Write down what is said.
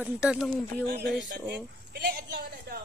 Ganda ng view, guys, oh.